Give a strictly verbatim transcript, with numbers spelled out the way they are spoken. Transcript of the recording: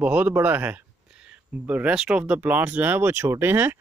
बहुत बड़ा है, rest of the plants जो हैं वो छोटे हैं।